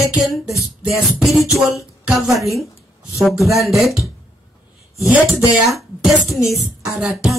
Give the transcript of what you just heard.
Taken their spiritual covering for granted, yet their destinies are attached.